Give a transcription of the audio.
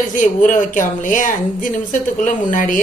அரிசியை ஊற வைக்காமலேயே 5 நிமிஷத்துக்குள்ள முன்னாடியே.